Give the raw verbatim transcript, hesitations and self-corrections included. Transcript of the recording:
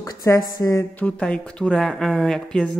Sukcesy tutaj, które jak pies